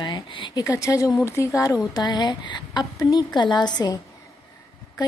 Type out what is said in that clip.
है। एक अच्छा जो मूर्तिकार होता है अपनी कला से।